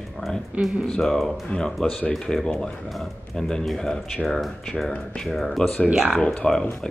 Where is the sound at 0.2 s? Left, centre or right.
Left.